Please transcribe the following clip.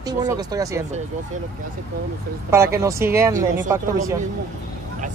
En lo que estoy haciendo. Yo sé lo que hace todos ustedes. Para que nos sigan en Impacto Visión.